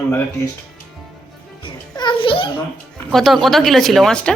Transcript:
লাগে টেস্ট। কত কত কিলো ছিল মাছটা?